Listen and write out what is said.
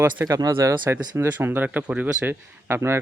থেকে আপনারা যারা চাইতেছেন যে সুন্দর একটা পরিবেশে আপনারা।